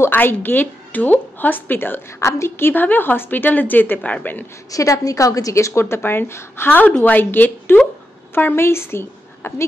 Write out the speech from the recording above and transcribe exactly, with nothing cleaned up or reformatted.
I get to hospital? আপনি কিভাবে হসপিটালে যেতে পারবেন সেটা আপনি কাউকে জিজ্ঞেস করতে পারেন। How do I get to pharmacy? আপনি।